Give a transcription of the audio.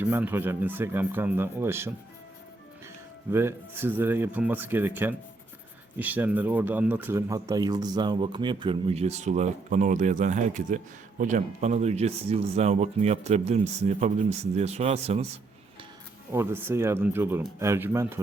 Ercüment Hocam Instagram kanalından ulaşın ve sizlere yapılması gereken işlemleri orada anlatırım. Hatta yıldızname bakımı yapıyorum ücretsiz olarak. Bana orada yazan herkese, hocam bana da ücretsiz yıldızname bakımı yaptırabilir misin, yapabilir misin diye sorarsanız orada size yardımcı olurum. Ercüment.